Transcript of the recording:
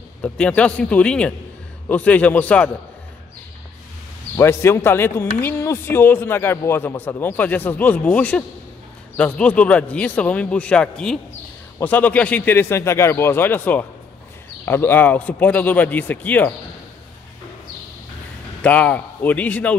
Tem até uma cinturinha. Ou seja, moçada, vai ser um talento minucioso na Garbosa, moçada. Vamos fazer essas duas buchas, das duas dobradiças, vamos embuchar aqui. Moçada, o que eu achei interessante na Garbosa, olha só. O suporte da dobradiça aqui, ó, tá original.